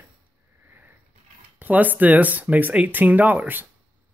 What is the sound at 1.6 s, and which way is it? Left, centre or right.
Speech, right.